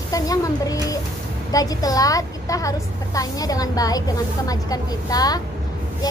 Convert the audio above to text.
Yang memberi gaji telat, kita harus bertanya dengan baik dengan ke majikan kita. Ya.